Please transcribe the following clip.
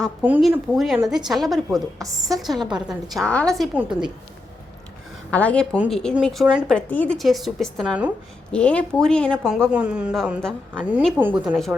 పొంగిన పూరి అన్నది చల్లబరిపోదు, అస్సలు చల్లబరదండి, చాలాసేపు ఉంటుంది. అలాగే పొంగి ఇది మీకు చూడండి, ప్రతిదీ చేసి చూపిస్తున్నాను. ఏ పూరి అయినా పొంగకుండా ఉందా? అన్నీ పొంగుతున్నాయి చూడండి.